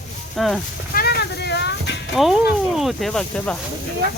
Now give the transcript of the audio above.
응. 하나만 드려요. 오, 대박, 대박.